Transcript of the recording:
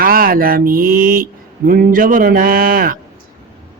আলামি, নুন জবর না।